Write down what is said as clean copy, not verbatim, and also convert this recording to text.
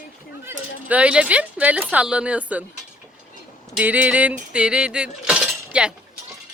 Böyle bir, böyle sallanıyorsun. Diririn, diririn. Gel.